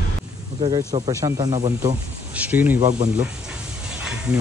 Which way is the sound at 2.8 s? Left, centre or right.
Right.